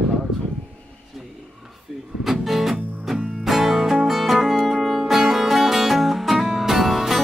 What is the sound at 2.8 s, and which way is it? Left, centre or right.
Music, right.